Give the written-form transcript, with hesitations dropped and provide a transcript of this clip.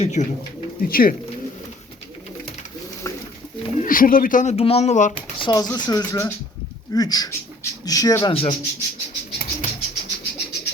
Çekiyorduk. 2. Şurada bir tane dumanlı var. Sazlı sözlü. 3. Dişiye benzer.